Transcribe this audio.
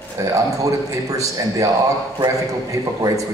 Uncoated papers, and there are graphical paper grades.